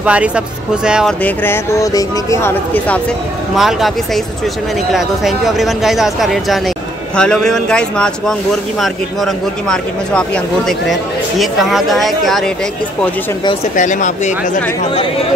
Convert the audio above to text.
व्यापारी सब खुश है और देख रहे हैं, तो देखने की हालत के हिसाब से माल काफ़ी सही सिचुएशन में निकला है। तो thank you everyone guys आज का रेट जानने। Hello everyone guys, मैं आ चुका हूँ अंगूर की मार्केट में और अंगूर की मार्केट में जो आप ये अंगूर देख रहे हैं ये कहाँ का है, क्या रेट है, किस पोजीशन पे है, उससे पहले मैं आपको एक नज़र दिखाऊंगा।